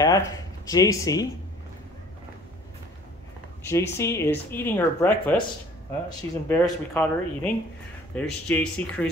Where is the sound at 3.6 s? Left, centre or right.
Centre.